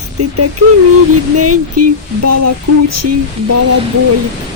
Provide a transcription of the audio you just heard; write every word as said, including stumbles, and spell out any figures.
Ти такий мій рідненький, балакучий балаболік.